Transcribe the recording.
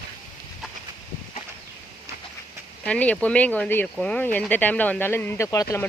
தண்ணி எப்போவுமே இங்கே வந்து இருக்கும். எந்த டைமில் வந்தாலும் இந்த குளத்துல மட்டும்.